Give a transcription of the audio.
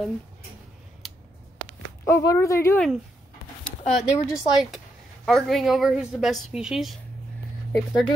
Oh, what are they doing? They were just like arguing over who's the best species. Wait, but they're doing.